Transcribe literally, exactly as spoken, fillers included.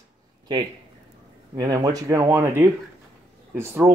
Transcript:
Okay, and then what you're gonna wanna do is throw